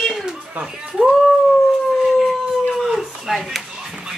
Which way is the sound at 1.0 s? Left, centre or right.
Centre.